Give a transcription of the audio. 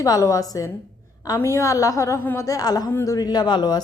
ভালো আছেন। আমিও আল্লাহর রহমতে আলহামদুলিল্লাহ ভালো আছি।